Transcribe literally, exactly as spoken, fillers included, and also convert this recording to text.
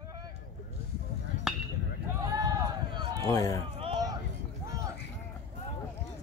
Oh, yeah.